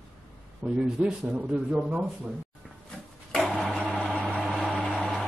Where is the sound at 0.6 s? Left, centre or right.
Centre.